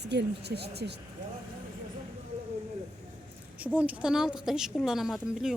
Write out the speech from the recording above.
Gelmiş çeşit çeşit. Şu boncuktan aldık da hiç kullanamadım biliyor.